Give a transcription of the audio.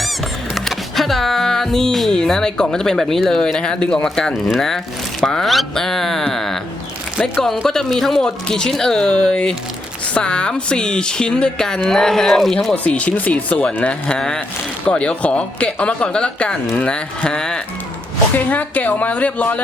ทาดานี่นะในกล่องก็จะเป็นแบบนี้เลยนะฮะดึงออกมากันนะปั๊บ ในกล่องก็จะมีทั้งหมดกี่ชิ้นเอ่ย3-4 ชิ้นด้วยกันนะฮะมีทั้งหมด 4 ชิ้น 4 ส่วนนะฮะก็เดี๋ยวขอแกะออกมาก่อนก็แล้วกันนะฮะ โอเคฮะแกะออกมาเรียบร้อยแล้ว